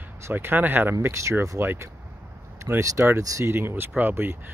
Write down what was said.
So I kind of had a mixture of, like, when I started seeding, it was probably